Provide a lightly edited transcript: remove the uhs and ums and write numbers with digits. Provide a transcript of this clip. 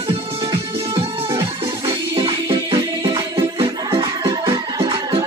(no speech)